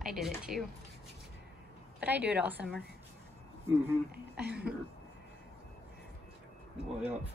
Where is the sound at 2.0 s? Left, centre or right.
Centre.